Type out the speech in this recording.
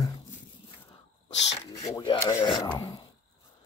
Let's see what we got here.